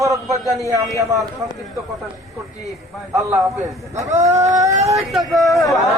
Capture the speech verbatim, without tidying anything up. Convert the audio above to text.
মোবারকবাদ জানিয়ে আমি আমার সংক্ষিপ্ত কথা শেষ করছি। আল্লাহ হাফেজ।